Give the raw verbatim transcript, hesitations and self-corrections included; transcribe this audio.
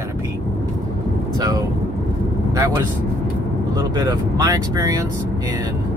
Gotta pee. So that was a little bit of my experience in.